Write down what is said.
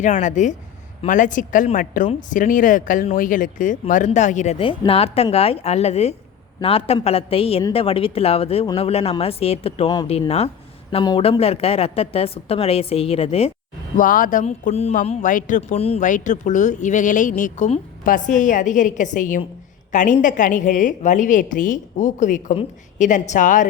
நீரானது மலச்சிக்கல் மற்றும் சிறுநீரகக்கல் நோய்களுக்கு மருந்தாகிறது. நார்த்தங்காய் அல்லது நார்த்தம்பழத்தை எந்த வடிவத்திலாவது உணவில் நம்ம சேர்த்துட்டோம் அப்படின்னா நம்ம உடம்புல இருக்க ரத்தத்தை சுத்தமடைய செய்கிறது. வாதம், குன்மம், வயிற்றுப்புண், வயிற்றுப்புழு இவைகளை நீக்கும். பசியை அதிகரிக்க செய்யும். கனிந்த கனிகள் வலிவேற்றி ஊக்குவிக்கும். இதன் சாறு.